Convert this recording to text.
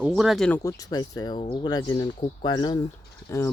오그라지는 고추가 있어요. 오그라지는 고과는.